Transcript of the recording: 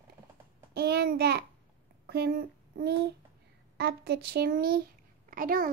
And that chimney up the chimney. I don't.